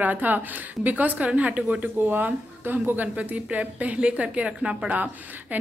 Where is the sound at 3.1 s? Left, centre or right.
Right.